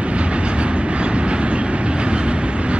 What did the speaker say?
(no speech)